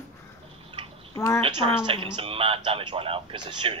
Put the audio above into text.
Your turret's taking some mad damage right now because it's shooting.